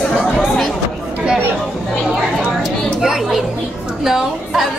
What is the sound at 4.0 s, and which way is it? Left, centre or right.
Speech, centre.